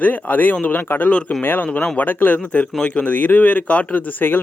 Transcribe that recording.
அதே வந்து பார்த்தீங்கன்னா கடலூருக்கு மேலே வந்து பார்த்தீங்கன்னா வடக்குல இருந்து தெற்கு நோக்கி வந்தது. இருவேறு காற்று திசைகள்.